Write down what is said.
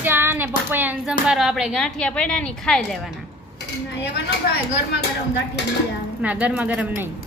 ચા ને પપૈયાનો સંભારો, આપણે ગાંઠિયા પડ્યા ની ખાઈ લેવાના. ના, એવા ન ભાવે, ગરમા ગરમ ગાંઠિયા મજા આવે. ના, ગરમા ગરમ નહીં.